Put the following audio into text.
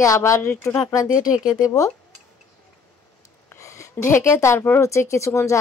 আবার একটু ঢাকনা দিয়ে ঢেকে দেব। ঢেকে তারপর হচ্ছে কিছুক্ষণ।